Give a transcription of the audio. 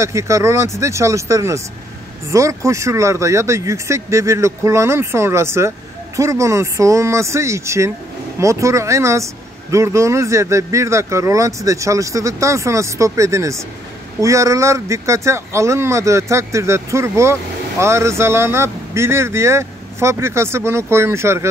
Dakika rolantide çalıştırınız. Zor koşullarda ya da yüksek devirli kullanım sonrası turbonun soğuması için motoru en az durduğunuz yerde 1 dakika rolantide çalıştırdıktan sonra stop ediniz. Uyarılar dikkate alınmadığı takdirde turbo arızalanabilir diye fabrikası bunu koymuş arkadaşlar.